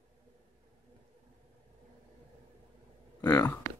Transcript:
Yeah.